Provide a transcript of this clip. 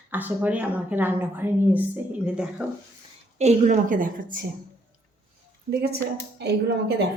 আশা করি আমাকে রান্নাঘরে নিয়ে এসছে, এনে দেখাও। এইগুলো আমাকে দেখাচ্ছে, দেখেছো? এইগুলো আমাকে দেখা।